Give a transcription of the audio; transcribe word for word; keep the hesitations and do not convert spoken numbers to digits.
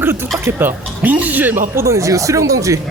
그릇 뚝딱했다. 민주주의 맛보더니 지금 수령동지.